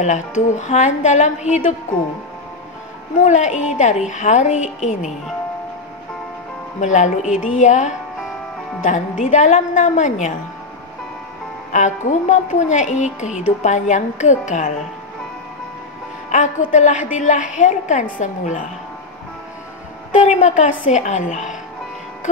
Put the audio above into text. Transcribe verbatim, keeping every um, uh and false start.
Adalah Tuhan dalam hidupku mulai dari hari ini. Melalui Dia dan di dalam namanya, aku mempunyai kehidupan yang kekal. Aku telah dilahirkan semula. Terima kasih Allah.